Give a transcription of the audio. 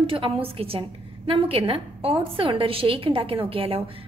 To Ammu's kitchen. നമുക്കിന്ന് oats കൊണ്ടൊരു shake ഉണ്ടാക്കി നോക്കിയാലോ?